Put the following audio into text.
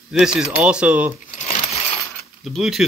This is also the Bluetooth